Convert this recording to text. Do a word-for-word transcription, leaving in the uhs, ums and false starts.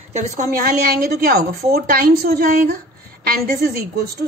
जब इसको हम यहाँ ले आएंगे तो क्या होगा, फोर टाइम्स हो जाएगा and this is equals to.